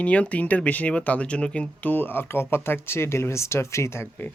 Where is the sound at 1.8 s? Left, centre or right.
Left.